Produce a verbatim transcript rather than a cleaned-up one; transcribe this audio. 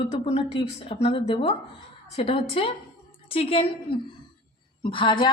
গুরুত্বপূর্ণ টিপস আপনাদের দেব, সেটা হচ্ছে চিকেন ভাজা।